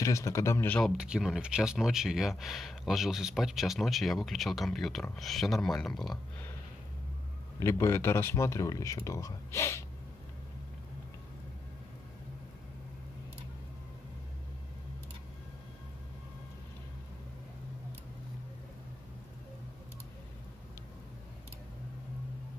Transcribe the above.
Интересно, когда мне жалобы кинули? В час ночи я ложился спать, в час ночи я выключил компьютер. Все нормально было. Либо это рассматривали еще долго.